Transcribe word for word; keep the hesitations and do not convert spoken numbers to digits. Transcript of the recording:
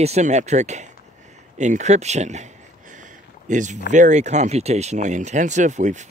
Asymmetric encryption is very computationally intensive. We've